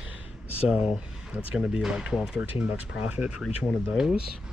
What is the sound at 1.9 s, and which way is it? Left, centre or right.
Speech, right.